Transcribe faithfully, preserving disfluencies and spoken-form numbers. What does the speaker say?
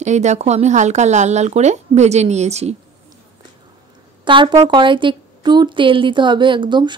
এই দেখো আমি হালকা লাল লাল করে ভেজে নিয়েছি। তারপর কড়াইতে একটু তেল দিতে হবে, একদম।